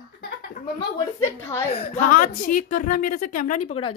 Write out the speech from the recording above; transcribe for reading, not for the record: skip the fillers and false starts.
Mama, what is the time? हाँ, ठीक करना, मेरे से कैमरा नहीं पकड़ा।